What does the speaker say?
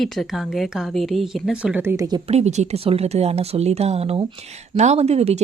இருக்காங்க காவேரி. என்ன சொல்கிறது, இதை எப்படி விஜய்கிட்ட சொல்கிறது, ஆனால் சொல்லி தான் ஆகணும். நான் வந்து இது விஜய்.